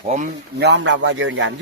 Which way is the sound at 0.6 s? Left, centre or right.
Right.